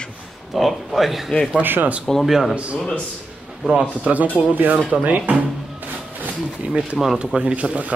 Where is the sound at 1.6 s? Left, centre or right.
Right.